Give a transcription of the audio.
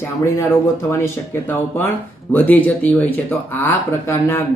ચામડીના રોગો થવાની શક્યતાઓ પણ વધી જતી હોય છે. તો આ પ્રકારના